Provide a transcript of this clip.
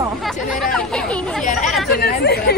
Cenerentola. Sì, era Cenerentola.